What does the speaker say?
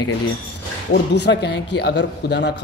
के लिए। और दूसरा क्या है कि अगर खुदा ना।